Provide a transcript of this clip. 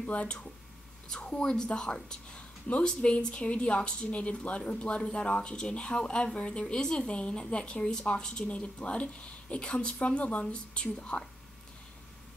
Blood towards the heart. Most veins carry deoxygenated blood or blood without oxygen. However, there is a vein that carries oxygenated blood. It comes from the lungs to the heart.